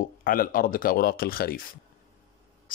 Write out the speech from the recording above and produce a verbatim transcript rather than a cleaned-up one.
على الأرض كأوراق الخريف.